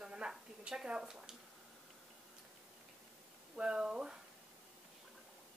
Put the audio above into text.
On the map. You can check it out with one. Well,